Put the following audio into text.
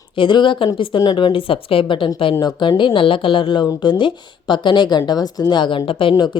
ఎదురుగా కనిపిస్తున్నటువంటి subscribe button పైన నొక్కండి. నల్ల కలర్లో ఉంటుంది, పక్కనే గంట వస్తుంది. ఆ గంట పైన నొక్కి.